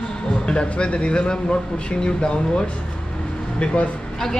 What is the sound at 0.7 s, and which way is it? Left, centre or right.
Speech, left.